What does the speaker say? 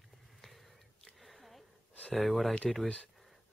So what I did was